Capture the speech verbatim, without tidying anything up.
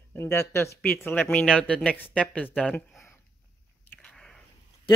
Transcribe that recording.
And that just beeps to let me know the next step is done.